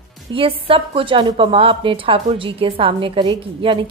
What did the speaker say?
ये सब कुछ अनुपमा अपने ठाकुर जी के सामने करेगी, यानी।